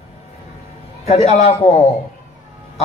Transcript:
Kadi alaa ko.